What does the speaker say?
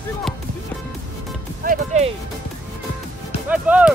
はい、こっち。ナイスボール。